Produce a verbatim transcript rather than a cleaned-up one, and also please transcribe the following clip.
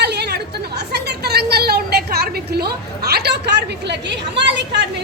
అని అడుగుతున్నాం. అసంఘటిత రంగంలో ఉండే కార్మికులు, ఆటో కార్మికులకి, హమాలీ కార్మికులు.